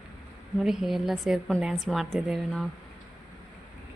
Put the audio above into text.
ನೋಡಿ, ಎಲ್ಲ ಸೇರ್ಕೊಂಡು ಡ್ಯಾನ್ಸ್ ಮಾಡ್ತಿದ್ದೇವೆ ನಾವು.